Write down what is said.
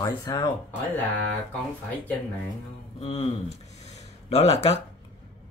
Hỏi sao? Hỏi là con phải trên mạng không? Ừ. Đó là các.